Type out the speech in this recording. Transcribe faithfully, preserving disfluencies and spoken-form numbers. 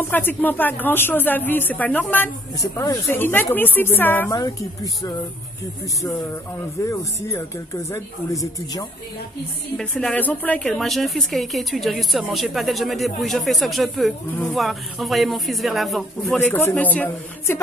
Pratiquement pas grand-chose à vivre, c'est pas normal. Mais c'est pas C'est inadmissible, ça. Normal qu'ils puissent, euh, qu'ils puissent euh, enlever aussi euh, quelques aides pour les étudiants. Ben, c'est la raison pour laquelle moi j'ai un fils qui, qui étudie justement. J'ai pas d'aide, je me débrouille, je fais ce que je peux pour pouvoir envoyer mon fils vers l'avant. Vous vous rendez compte, monsieur? C'est pas